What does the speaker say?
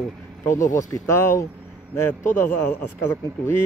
o novo hospital, né? Todas as casas concluídas.